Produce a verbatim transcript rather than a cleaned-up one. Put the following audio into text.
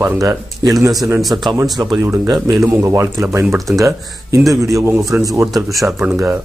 பாருங்க. எழுதின சென்டென்ஸை கமெண்ட்ஸில் பதிவிடுங்க. மேலும் உங்கள் வாழ்க்கையில் பயன்படுத்துங்க. இந்த வீடியோ உங்கள் ஃப்ரெண்ட்ஸ் ஒருத்தருக்கு ஷேர் பண்ணுங்க.